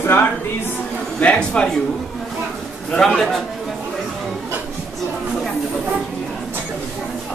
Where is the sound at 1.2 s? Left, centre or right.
Centre.